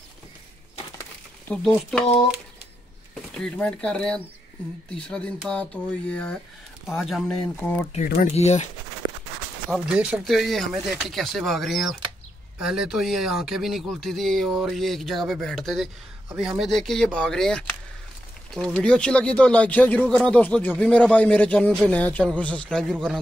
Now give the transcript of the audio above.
तो दोस्तों ट्रीटमेंट कर रहे हैं, तीसरा दिन था तो ये आज हमने इनको ट्रीटमेंट किया है। आप देख सकते हो ये हमें देख के कैसे भाग रहे हैं। पहले तो ये आंखें भी नहीं खुलती थी और ये एक जगह पे बैठते थे, अभी हमें देख के ये भाग रहे हैं। तो वीडियो अच्छी लगी तो लाइक शेयर जरूर करना दोस्तों। जो भी मेरा भाई मेरे चैनल पे नया, चैनल को सब्सक्राइब जरूर करना।